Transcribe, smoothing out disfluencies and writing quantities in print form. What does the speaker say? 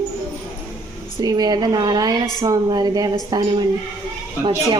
శ్రీ వేద నారాయణ స్వామి వారి దేవస్థానం అండి. మత్స్య.